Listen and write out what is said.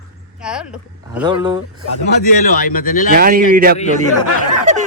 അതുള്ളൂ. അതുള്ളൂ. അത് മതിയല്ലോ, അയിമ തന്നെ. ഞാൻ ഈ വീഡിയോ അപ്ലോഡ് ചെയ്യില്ല.